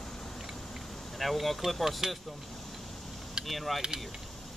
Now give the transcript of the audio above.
And now we're going to clip our system in right here.